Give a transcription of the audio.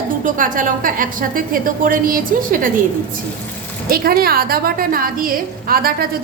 দুটো কাঁচা লঙ্কা একসাথে থেতো করে নিয়েছি, সেটা দিয়ে দিচ্ছি। এখানে আদা বাটা না দিয়ে আদাটা যদি